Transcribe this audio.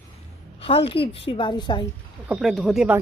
हल्की सी बारिश आई तो कपड़े धो दिए। बाकी।